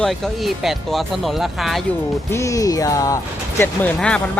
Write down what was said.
ด้วยเก้าอี้ 8 ตัวสนนราคาอยู่ที่75,000